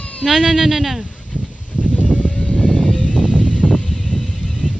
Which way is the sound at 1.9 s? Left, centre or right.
Left.